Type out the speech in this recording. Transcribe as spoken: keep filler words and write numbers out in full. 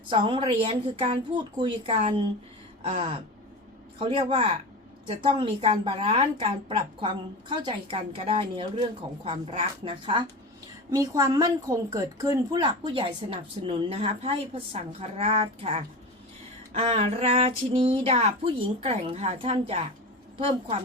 สองเหรียญคือการพูดคุยกัน เขาเรียกว่าจะต้องมีการ balance การปรับความเข้าใจกันก็ได้ในเรื่องของความรักนะคะ มีความมั่นคงเกิดขึ้นผู้หลักผู้ใหญ่สนับสนุนนะคะไพ่พระสังฆราชค่ะ ราชินีดาบผู้หญิงแกร่งค่ะท่านจะเพิ่มความ